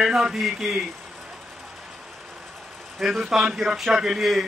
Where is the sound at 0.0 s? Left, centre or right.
Centre.